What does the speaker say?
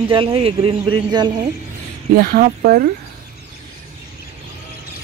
Brinjal है, ये green brinjal है। यहाँ पर।